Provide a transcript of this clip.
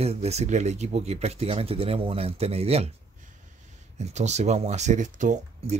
Decirle al equipo que prácticamente tenemos una antena ideal. Entonces vamos a hacer esto.